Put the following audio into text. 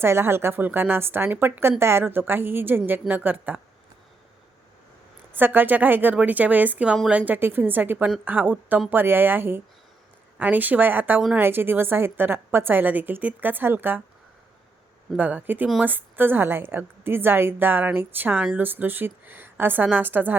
पचायला हलका फुलका नाश्ता आणि पटकन तयार होतो, काहीही झंझट न करता. सकाळच्या काही गडबडीच्या वेळेस किंवा मुलांच्या टिफिनसाठी पण हा उत्तम पर्याय आहे. आणि शिवाय आता उन्हाळ्याचे दिवस आहेत तर पचायला देखील तितकाच हलका. बघा किती मस्त झाला आहे, अगदी जाळीदार आणि छान लुसलुशीत असा नाश्ता झाला.